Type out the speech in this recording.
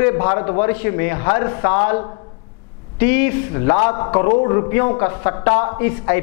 भारतवर्ष में हर साल 30 लाख करोड़ रुपयों का सट्टा इस।